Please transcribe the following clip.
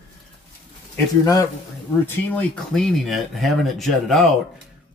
If you're not routinely cleaning it and having it jetted out,